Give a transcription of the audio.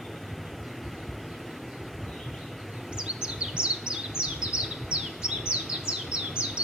(no speech)